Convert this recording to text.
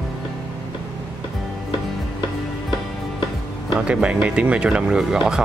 Đó, các bạn nghe tiếng metronome gõ không?